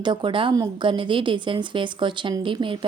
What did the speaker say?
కూడా ముగ్గు అనేది డిజైన్స్ వేసుకోవచ్చండి. మీరు.